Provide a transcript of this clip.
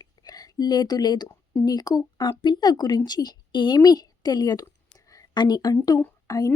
లేదు లేదు, నీకు ఆ పిల్ల గురించి ఏమీ తెలియదు అని అంటూ అయినా.